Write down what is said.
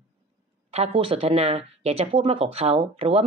ถ้าคู่สนทนาอยากจะพูดมากกว่าเขาหรือว่า